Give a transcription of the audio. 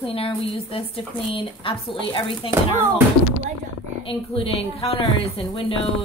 Cleaner. We use this to clean absolutely everything in our home, including counters and windows.